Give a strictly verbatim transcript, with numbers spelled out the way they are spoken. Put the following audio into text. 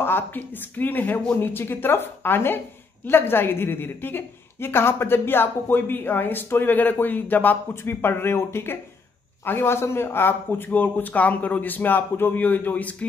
आपकी स्क्रीन है वो नीचे की तरफ आने लग जाएगी धीरे धीरे, ठीक है। ये कहाँ पर जब भी आपको कोई भी स्टोरी वगैरह कोई जब आप कुछ भी पढ़ रहे हो, ठीक है, आगे बात समझ में, आप कुछ भी और कुछ काम करो जिसमें आपको जो भी जो स्क्रीन।